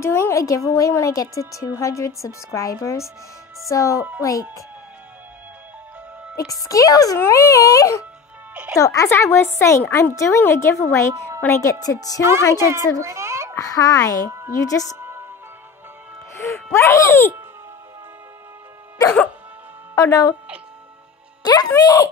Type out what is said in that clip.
Doing a giveaway when I get to 200 subscribers. So, like, excuse me! So, as I was saying, I'm doing a giveaway when I get to 200 subscribers. Hi, you just... Wait! Oh no. Give me!